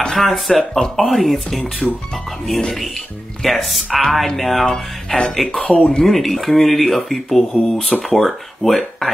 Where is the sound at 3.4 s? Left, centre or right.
Centre.